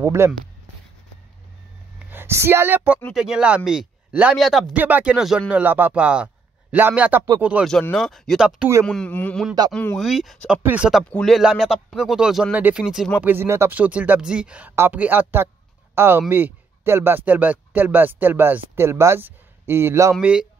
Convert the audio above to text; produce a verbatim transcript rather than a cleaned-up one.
Pwoblèm. Si a lepòk nou te gen lame, lame a t ap debake nan zòn nan la, papa. Lame a t ap pran kontwòl zòn nan, yo t ap touye moun, moun t ap mouri, anpil san t ap koule, lame a t ap pran kontwòl zòn nan definitivman, prezidan t ap soti, l t ap di, apre atak ame, tèl baz, tèl baz, tèl baz, tèl baz, tèl baz, e lame.